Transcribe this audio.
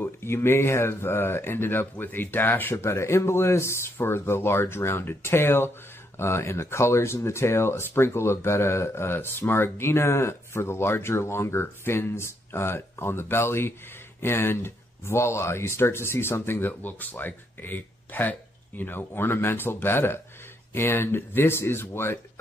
You may have ended up with a dash of Betta imbellis for the large rounded tail and the colors in the tail, a sprinkle of Betta smaragdina for the larger, longer fins on the belly, and voila, you start to see something that looks like a pet, you know, ornamental betta. And this is what